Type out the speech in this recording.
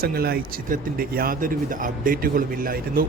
ദിവസങ്ങളായി ചിത്രത്തിന്റെ യാതൊരുവിധ അപ്ഡേറ്റുകളുമില്ലായിരുന്നു.